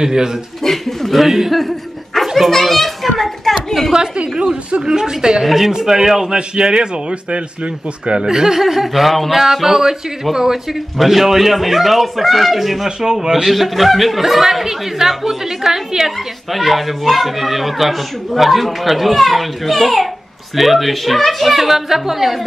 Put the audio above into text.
Резать. И чтобы... Ну просто с игрушкой стоял. Один стоял, значит, я резал, вы стояли, слюнь пускали, да? Да, у нас все. По очереди, вот по очереди. Сначала я наедался, все, что не нашел, ваше. Ближе 3 метров. Посмотрите, запутали конфетки. Стояли в очереди, вот так вот. Один ходил с маленьким венком, следующий. В общем, вам запомнилось.